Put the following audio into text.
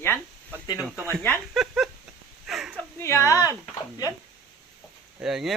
Yan, pag tinungtungan yan. Sab niyan. Yan. Ayan, ngayon.